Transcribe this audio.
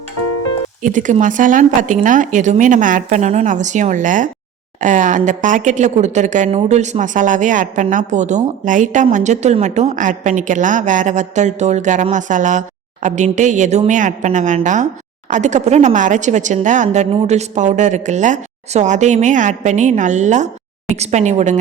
இதுக்கு மசாலான்னு பார்த்தீங்கன்னா எதுவுமே நம்ம ஆட் பண்ணணும்னு அவசியம் இல்லை. அந்த பேக்கெட்டில் கொடுத்துருக்க நூடுல்ஸ் மசாலாவே ஆட் பண்ணால் போதும். லைட்டாக மஞ்சத்தூள் மட்டும் ஆட் பண்ணிக்கலாம். வேறு வத்தல் தூள், கரம் மசாலா அப்படின்ட்டு எதுவுமே ஆட் பண்ண வேண்டாம். அதுக்கப்புறம் நம்ம அரைச்சி வச்சிருந்த அந்த நூடுல்ஸ் பவுடர் இருக்குல்ல, ஸோ அதையுமே ஆட் பண்ணி நல்லா மிக்ஸ் பண்ணி விடுங்க.